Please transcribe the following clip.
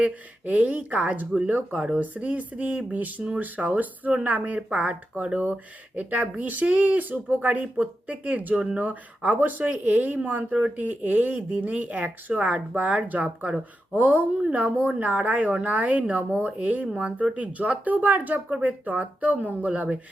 এই কাজগুলো করো। শ্রী শ্রী বিষ্ণুর সহস্র নামের পাঠ করো, এটা বিশেষ উপকারী প্রত্যেকের জন্য। অবশ্যই এই মন্ত্রটি এই দিনেই 108 বার জপ করো। ওম নমো নারায়ণায় নমো, এই মন্ত্রটি যতবার জপ করবে তত মঙ্গল হবে।